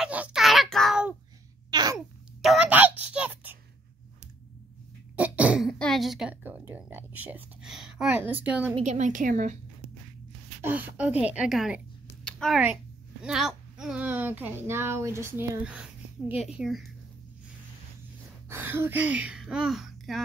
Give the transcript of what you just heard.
I just gotta go and do a night shift. I just gotta go and do a night shift. Alright, let's go. Let me get my camera. Oh, okay, I got it. Alright, now, okay, now we just need to get here. Okay, oh, God.